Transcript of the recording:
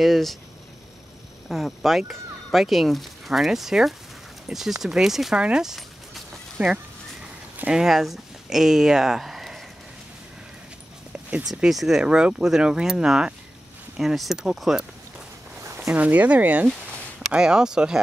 Is a biking harness here. It's just a basic harness here, and it has a it's basically a rope with an overhand knot and a simple clip. And on the other end, I also have